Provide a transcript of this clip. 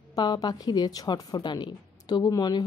পাওয়া পাখিদের ছটফটানি। তবু মনে।